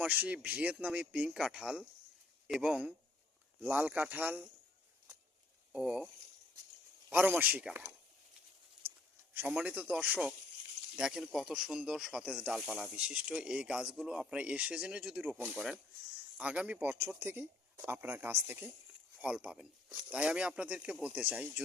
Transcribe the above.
মাসি ভিয়েতনামি পিঙ্ক কাঁঠাল এবং লাল কাঁঠাল ও বারোমাসি কাঁঠাল। সম্মানিত দর্শক, দেখেন কত সুন্দর সতেজ ডালপালা বিশিষ্ট এই গাছগুলো আপনারা এই সিজনে যদি রোপণ করেন, আগামী বছর থেকে আপনার গাছ থেকে ফল পাবেন। তাই আমি আপনাদেরকে বলতে চাই।